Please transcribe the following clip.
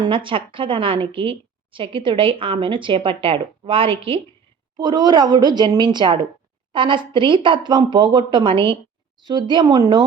ఉన్న చక్కదనానికి చకితుడై ఆమెను చేపట్టాడు. వారికి పురూరవుడు జన్మించాడు. తన స్త్రీతత్వం పోగొట్టమని సుద్యుమ్నుడు.